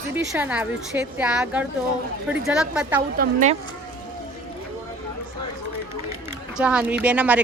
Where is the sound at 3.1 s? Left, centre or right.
Right.